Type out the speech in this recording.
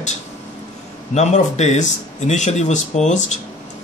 Number of days initially was supposed.